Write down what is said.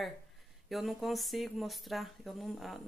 Eu não consigo mostrar, eu não.